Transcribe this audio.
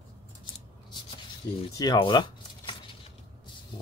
然之後咧。